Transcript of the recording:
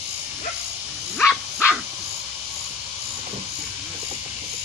(no speech)